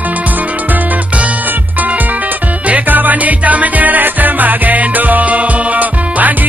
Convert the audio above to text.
Nĩ kaba niĩ itamenyerete magendo.